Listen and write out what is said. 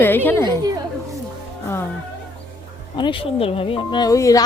এখানে অনেক সুন্দর ভাবি আপনার ওই।